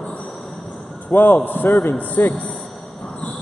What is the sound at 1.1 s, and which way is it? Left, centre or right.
Speech, left.